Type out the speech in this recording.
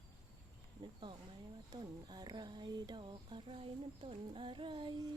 นึกออกไหมว่าต้นอะไร ดอกอะไรนั่นต้นอะไร